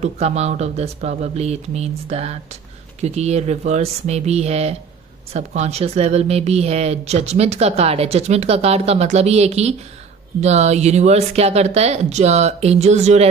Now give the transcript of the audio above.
To come out of this probably it means that, क्योंकि ये reverse में भी है, सबकॉन्शियस लेवल में भी है, जजमेंट का कार्ड है। जजमेंट का कार्ड का मतलब ये है कि यूनिवर्स क्या करता है, एंजल्स जो रहते